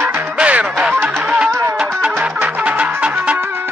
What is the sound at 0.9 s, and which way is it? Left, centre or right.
Music, right.